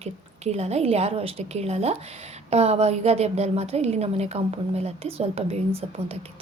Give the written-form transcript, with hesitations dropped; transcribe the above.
ಕೀಳಲ್ಲ, ಇಲ್ಲಿ ಯಾರೂ ಅಷ್ಟೇ ಕೀಳಲ್ಲ. ಯುಗಾದಿ ಹಬ್ದಲ್ಲಿ ಮಾತ್ರ ಇಲ್ಲಿ ನಮ್ಮ ಮನೆ ಕಾಂಪೌಂಡ್ ಮೇಲೆ ಹತ್ತಿ ಸ್ವಲ್ಪ ಬೇವಿನ ಸೊಪ್ಪು ಅಂತ.